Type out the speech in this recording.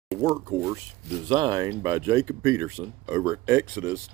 Workhorse designed by Jacob Peterson over at Exodus